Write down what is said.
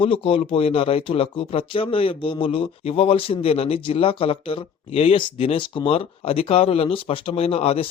భూములు కోల్పోయిన రైతులకు ప్రత్యామ్నాయ భూములు ఇవ్వవలసిందేనని జిల్లా కలెక్టర్ ఏఎస్ దినేష్ కుమార్ అధికారులను స్పష్టమైన ఆదేశాలు.